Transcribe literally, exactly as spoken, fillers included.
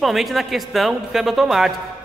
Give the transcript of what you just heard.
Principalmente na questão de câmbio automático.